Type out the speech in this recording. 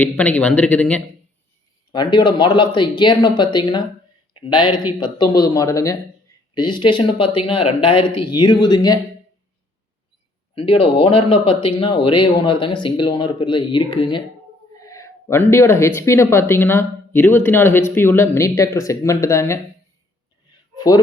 விற்பனைக்கு வந்திருக்குதுங்க. வண்டியோட model of the இயர்னு பார்த்தீங்கன்னா 2019 மாடலுங்க. ரிஜிஸ்ட்ரேஷன் பார்த்தீங்கன்னா 2020ங்க. வண்டியோட ஓனர்னு பார்த்தீங்கன்னா ஒரே ஓனர் தாங்க, சிங்கிள் ஓனர் பேரில் இருக்குங்க. வண்டியோட ஹெச்பின்னு பார்த்தீங்கன்னா 24 ஹெச்பி உள்ள mini tractor segment தாங்க. ஃபோர்.